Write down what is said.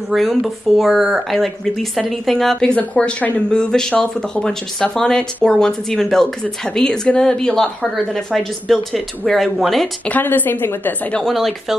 Room before I like really set anything up, because of course trying to move a shelf with a whole bunch of stuff on it, or once it's even built because it's heavy, is gonna be a lot harder than if I just built it where I want it. And kind of the same thing with this. I don't want to like fill